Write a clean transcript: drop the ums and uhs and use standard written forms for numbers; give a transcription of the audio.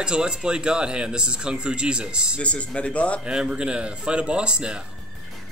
To Let's Play God Hand. This is Kung Fu Jesus. This is Medibot. And we're gonna fight a boss now.